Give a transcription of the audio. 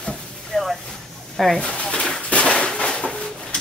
All right.